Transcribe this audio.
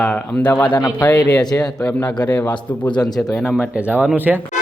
અમદાવાદ આના ફઈ રહે છે, તો એમના ઘરે વાસ્તુ પૂજન છે, તો એના માટે જવાનું છે.